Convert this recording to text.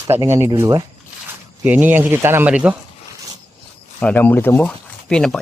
Start dengan ni dulu eh. Okey, ni yang kita tanam hari tu. Ha, dah mula tumbuh. Tapi nampak.